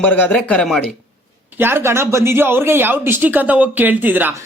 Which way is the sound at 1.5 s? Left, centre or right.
Right.